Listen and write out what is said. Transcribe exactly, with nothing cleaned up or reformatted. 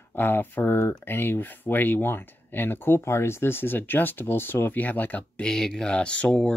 uh, for any way you want. And the cool part is this is adjustable, so if you have like a big uh, sword